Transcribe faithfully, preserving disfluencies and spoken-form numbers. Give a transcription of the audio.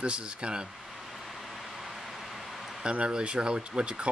This is kind of, I'm not really sure how what you call.